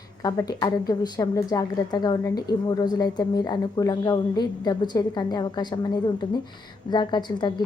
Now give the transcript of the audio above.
కాబట్టి ఆరోగ్య విషయంలో జాగ్రత్తగా ఉండండి. ఈ 3 రోజులైతే మీరు అనుకూలంగా ఉండి డబ్బు చేతికి అందే అవకాశం అనేది ఉంటుంది. వృధా ఖర్చులు తగ్గి.